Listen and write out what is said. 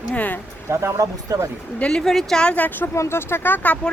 যাতে আমরা বুঝতে পারি। ডেলিভারি চার্জ 150 টাকা। কাপড়।